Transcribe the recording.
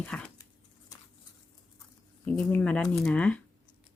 ค่ะ ริบบิ้นมาด้านนี้นะ